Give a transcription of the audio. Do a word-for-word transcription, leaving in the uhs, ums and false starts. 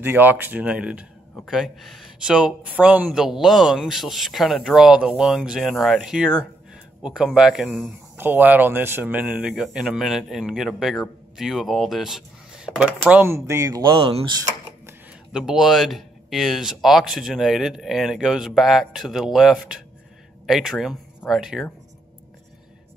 Deoxygenated, okay? So from the lungs, let's kind of draw the lungs in right here. We'll come back and pull out on this in a minute, in a minute and get a bigger view of all this. But from the lungs, the blood is oxygenated and it goes back to the left atrium right here.